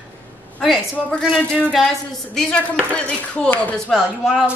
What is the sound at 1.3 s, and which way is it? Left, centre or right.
Speech, centre.